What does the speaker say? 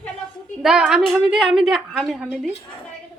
দা, আমি হামি দি, আমি দি, আমি হামি দি।